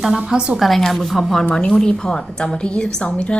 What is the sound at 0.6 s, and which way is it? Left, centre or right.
Speech, centre.